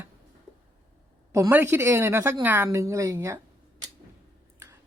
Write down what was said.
ผมไม่ได้คิดเองเลยนะสักงานหนึ่งอะไรอย่างเงี้ย